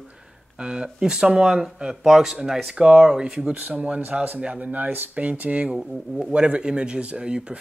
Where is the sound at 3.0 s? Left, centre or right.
Centre.